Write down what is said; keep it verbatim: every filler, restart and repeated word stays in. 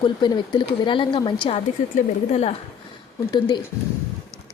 కోల్పోయిన వ్యక్తులకు విరాళంగా మంచి ఆర్థిక స్థితిలో మెరుగుదల ఉంటుంది.